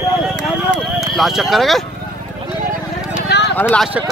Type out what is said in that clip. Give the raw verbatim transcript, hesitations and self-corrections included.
Last चक्कर है क्या? अरे लास्ट चक्कर।